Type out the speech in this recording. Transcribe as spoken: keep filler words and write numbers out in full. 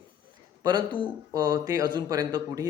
परंतु ते अजूनपर्यंत कुठेही.